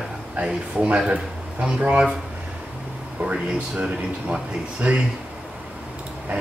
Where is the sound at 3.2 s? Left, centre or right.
Right.